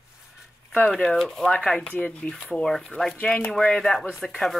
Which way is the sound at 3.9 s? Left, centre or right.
Centre.